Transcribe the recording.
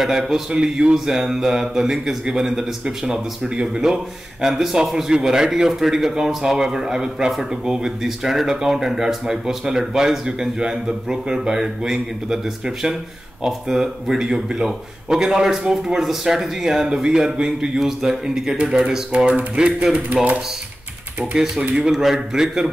That I personally use, and the link is given in the description of this video below. And this offers you a variety of trading accounts. However, I will prefer to go with the standard account, and that's my personal advice. You can join the broker by going into the description of the video below. Okay, now let's move towards the strategy, and we are going to use the indicator that is called Breakerblocks. Okay, so you will write breaker